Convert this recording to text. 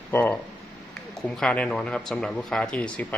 ก็ คุ้มค่าแน่นอนนะครับสำหรับลูกค้าที่ซื้อไป